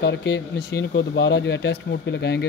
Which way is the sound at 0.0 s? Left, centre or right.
Left.